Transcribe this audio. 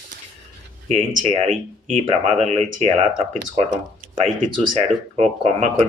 ఏం చేయాలి? ఈ ప్రమాదంలోంచి ఎలా తప్పించుకోవటం? పైకి చూశాడు. ఓ కొమ్మ.